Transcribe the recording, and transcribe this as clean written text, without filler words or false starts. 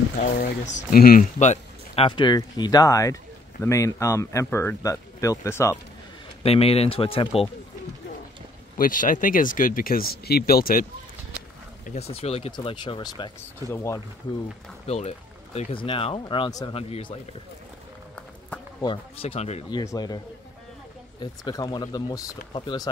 Power, I guess. But after he died, the main emperor that built this up, they made it into a temple, which I think is good because he built it. I guess it's really good to like show respect to the one who built it, because now, around 700 years later, or 600 years later, it's become one of the most popular sites.